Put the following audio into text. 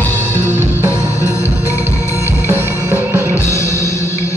(no speech)